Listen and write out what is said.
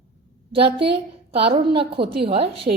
যাতে কারোর না ক্ষতি হয় সেই।